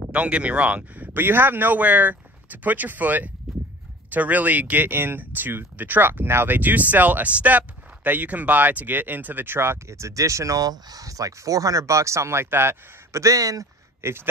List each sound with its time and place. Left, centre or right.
0.1 s speech: right
1.1 s speech: right
3.5 s horse: centre
4.1 s speech: right
11.7 s speech: right
13.1 s speech: right
14.0 s a man's voice: right